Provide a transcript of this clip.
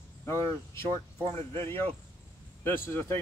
Another short, informative video. This is a thing.